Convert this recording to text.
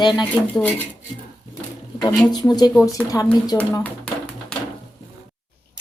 দেয় না, কিন্তু এটা মুচমুচে করছি ঠাম্মির জন্য।